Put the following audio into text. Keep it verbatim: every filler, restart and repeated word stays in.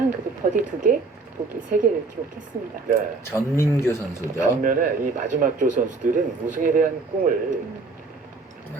그리고 버디 두 개, 보기 세 개를 기록했습니다. 네. 전민규 선수죠. 반면에 이 마지막 조 선수들은 우승에 대한 꿈을 음.